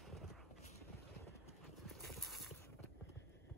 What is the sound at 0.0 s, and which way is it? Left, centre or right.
Clip-clop, centre.